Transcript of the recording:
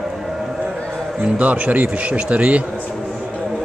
من دار شريف الششتري.